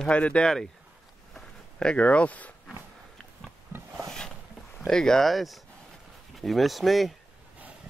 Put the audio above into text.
Hi to Daddy. Hey, girls. Hey, guys. You miss me?